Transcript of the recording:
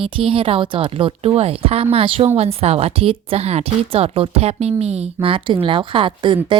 มีที่ให้เราจอดรถด้วย ถ้ามาช่วงวันเสาร์อาทิตย์จะหาที่จอดรถแทบไม่มี มาถึงแล้วค่ะ ตื่นเต้น